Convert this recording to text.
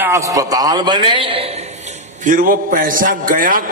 अस्पताल बने, फिर वो पैसा गया।